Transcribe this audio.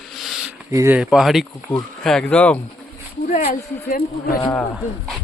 এই যে পাহাড়ি কুকুর, একদম পুরো এলসি। হ্যাঁ।